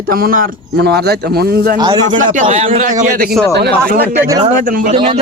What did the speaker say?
তেমন আর মনে আর যাইতে মন জানি। আরে বেটা, 5 লাখ টাকা পাইতেছো। 5 লাখ টাকা দিলাম, বুঝলেন?